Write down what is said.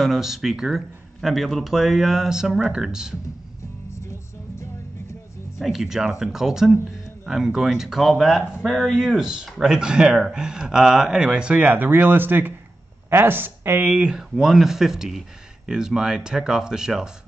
Sonos speaker and be able to play some records. Thank you, Jonathan Coulton. I'm going to call that fair use right there. Anyway, so yeah, the Realistic SA150 is my tech off the shelf.